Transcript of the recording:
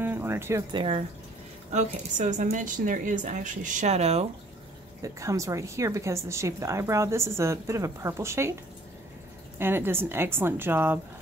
One or two up there. Okay, so as I mentioned, there is actually a shadow that comes right here because of the shape of the eyebrow. This is a bit of a purple shade, and it does an excellent job.